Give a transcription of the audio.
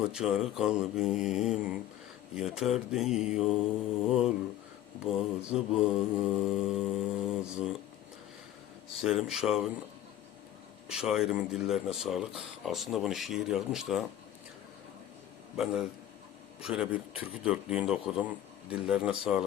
Açar kalbim yeter diyor bazı bazı. Selim Şavin şairimin dillerine sağlık. Aslında bunu şiir yazmış da ben de şöyle bir türkü dörtlüğünde okudum. Dillerine sağlık.